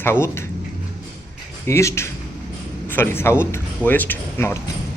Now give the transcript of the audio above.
South east, sorry, south west north.